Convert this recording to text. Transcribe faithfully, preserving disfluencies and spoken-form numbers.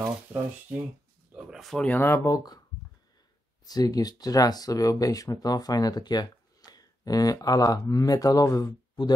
Ostrości. Dobra, folia na bok. Cyk, jeszcze raz sobie obejrzmy to. Fajne takie y, ala metalowe.